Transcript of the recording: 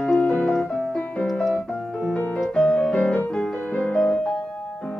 (no speech)